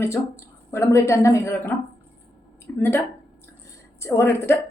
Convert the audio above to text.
വെച്ചു. കുടംപുളി ഇട്ട് തന്നെ മീൻകറി വെക്കണം. എന്നിട്ട് ചോറെടുത്തിട്ട്.